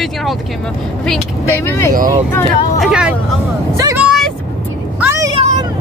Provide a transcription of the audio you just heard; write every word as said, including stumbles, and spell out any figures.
Who's gonna hold the camera? I think Maybe me. Yeah, I'll hold the camera. Okay. So guys, I um.